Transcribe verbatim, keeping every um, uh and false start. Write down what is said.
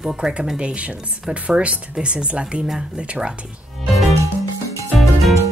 Book recommendations. But first, this is Latina Literati.